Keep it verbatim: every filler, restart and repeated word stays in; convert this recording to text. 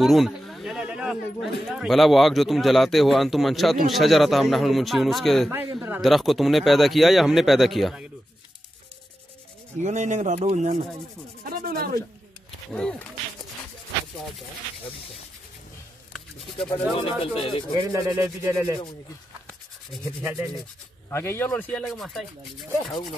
भला वो आग जो तुम जलाते हो, अंतुम अंशा तुम शजरता हम नहनुल मुंशिऊन, उसके दरख्त को तुमने पैदा किया या हमने पैदा किया?